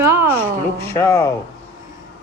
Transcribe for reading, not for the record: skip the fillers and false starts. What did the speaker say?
Look Shaw.